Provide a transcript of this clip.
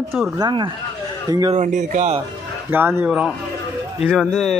கோயம்புத்தூருக்கு தாங்க. இங்கே ஒரு வண்டி இருக்கா, காந்திபுரம். இது வந்து.